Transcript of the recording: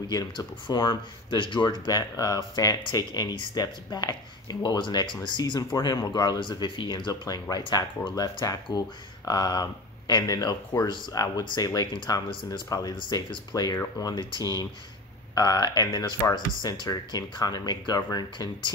We get him to perform? Does George Fant take any steps back in what was an excellent season for him, regardless of if he ends up playing right tackle or left tackle? And then, of course, I would say Laken Tomlinson is probably the safest player on the team. And then as far as the center, can Connor McGovern continue?